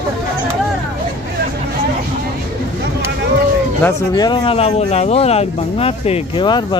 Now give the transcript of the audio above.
La subieron a la voladora, el magnate, qué bárbaro.